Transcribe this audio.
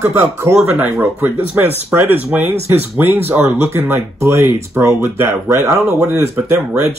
About Corviknight real quick. This man spread his wings. His wings are looking like blades, bro, with that red. I don't know what it is, but them red